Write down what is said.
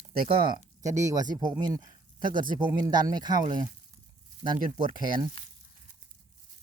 แต่ก็จะดีกว่า 16 มิล ถ้าเกิด 16 มิลดันไม่เข้าเลย ดันจนปวดแขน